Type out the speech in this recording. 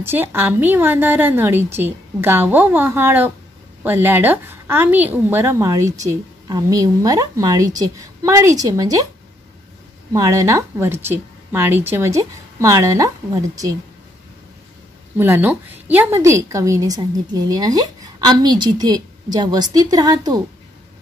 आम्ही वानर नळीचे, गाव वहाळ पल्याड, आम्ही उमर माळीचे. आम्ही उमर माळीचे. माळीचे म्हणजे माळणावरचे. माळीचे म्हणजे माळणावरचे. मुलांनो, यामध्ये कवीने सांगितलेले आहे, आम्ही जिथे ज्या वस्तीत राहतो.